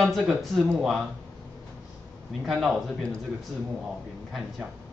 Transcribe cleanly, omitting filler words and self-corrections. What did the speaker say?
像这个字幕啊，您看到我这边的这个字幕哦，给您看一下。